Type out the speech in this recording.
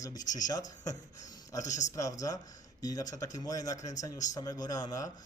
Zrobić przysiad, ale to się sprawdza i na przykład takie moje nakręcenie już z samego rana.